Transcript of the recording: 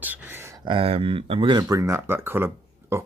And we're going to bring that colour up.